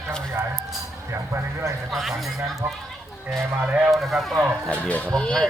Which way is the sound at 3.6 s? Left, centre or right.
Centre.